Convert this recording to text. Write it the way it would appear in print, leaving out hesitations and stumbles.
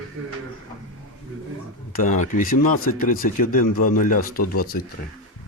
Так, 18 31 20 123.